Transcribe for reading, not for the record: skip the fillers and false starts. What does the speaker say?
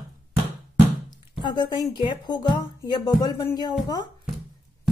अगर कहीं गैप होगा या बबल बन गया होगा।